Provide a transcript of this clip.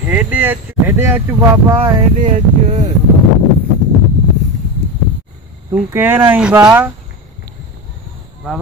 هيڏي اچ، هيڏي اچ بابا، هيڏي اچ. تون ڪير آهين با؟